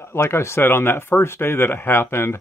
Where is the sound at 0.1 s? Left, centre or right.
Left.